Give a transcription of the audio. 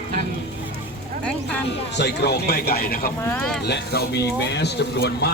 แบงค์พัน ใส่กรอกแม่ไก่นะครับ และเรามีแมสจำนวนมาก